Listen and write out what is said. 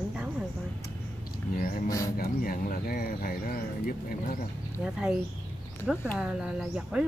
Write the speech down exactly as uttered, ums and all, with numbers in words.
Tỉnh táo hoàn toàn. Nhà em cảm nhận là cái thầy đó giúp em hết không? Dạ thầy rất là là là giỏi.